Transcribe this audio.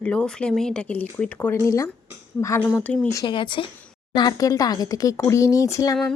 লো ফ্লেমে এটাকে লিকুইড করে নিলাম, ভালো মতোই মিশে গেছে। নারকেলটা আগে থেকেই কুড়িয়ে নিয়েছিলাম আমি।